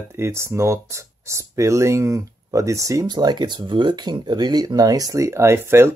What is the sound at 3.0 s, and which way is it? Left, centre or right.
Speech, right.